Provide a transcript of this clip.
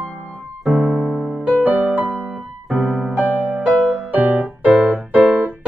(no speech)